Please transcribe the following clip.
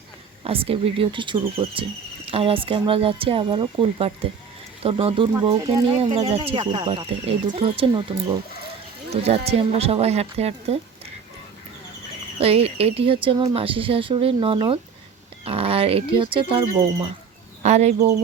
আজকে ভিডিওটি শুরু করছি। আর আজকে আমরা যাচ্ছি আবারও কুল পাড়তে। তো নতুন বউকে নিয়ে আমরা যাচ্ছি কুল পাড়তে। এই দুটো হচ্ছে নতুন বউ। তো যাচ্ছি আমরা সবাই হাঁটতে হাঁটতে। তো এটি হচ্ছে আমার মাসি শাশুড়ির ননদ, আর এটি হচ্ছে তার বৌমা। আর এই বৌমা।